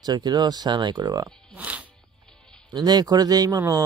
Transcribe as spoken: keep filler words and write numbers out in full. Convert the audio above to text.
ちゃうけど、しゃあない、これは。で、これで今の。